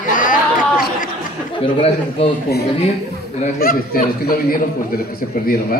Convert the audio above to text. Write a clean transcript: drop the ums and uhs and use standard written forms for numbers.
Pero gracias a todos por venir, gracias a los que no vinieron, pues de lo que se perdieron, ¿verdad?